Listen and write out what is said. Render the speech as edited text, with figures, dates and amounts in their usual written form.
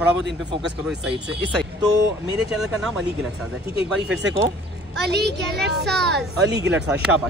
थोड़ा बहुत इन पे फोकस करो इस साइड से, इस साइड। तो मेरे चैनल का नाम अली गिलटसाज है, ठीक है। एक बार फिर से कहो, अली गिलटसाज। अली गिलटसाज, शाबाश।